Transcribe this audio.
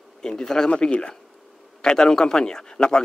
Hindi talaga mapigilan. Kahit anong kampanya, napag